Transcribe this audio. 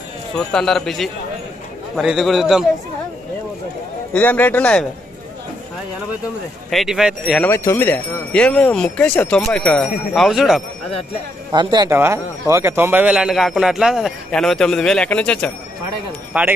చూస్తున్నారు బిజీ. మరి ఇది కూడా చూద్దాం. ఇదేం రేటు ఉన్నాయి? 89. 85, 89. ఏమి ముక్కేసావు 90 అవు చూడ అంతే అంటావా? ఓకే, 90,000 అని కాకుండా అట్లా 89,000. ఎక్కడి నుంచి వచ్చారు? పాడే.